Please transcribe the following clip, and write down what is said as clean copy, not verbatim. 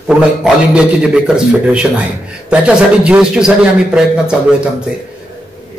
पूर्ण ऑल इंडियाचे जे bakers federation आहे त्याच्यासाठी जीएसटीसाठी आम्ही प्रयत्न चालू आहेत आमचे.